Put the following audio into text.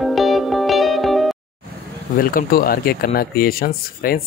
Welcome to RK Kanna Creations. Friends,